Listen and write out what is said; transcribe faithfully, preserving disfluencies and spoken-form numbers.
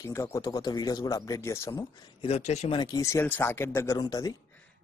ఇంకా కొత్త కొత్త వీడియోస్ కూడా అప్డేట్ చేస్తాము. ఇది వచ్చేసి మనకి ఈసీఎల్ సాకెట్ దగ్గర ఉంటుంది.